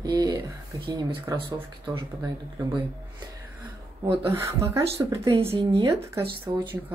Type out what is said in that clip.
И какие-нибудь кроссовки тоже подойдут, любые. Вот, по качеству претензий нет, качество очень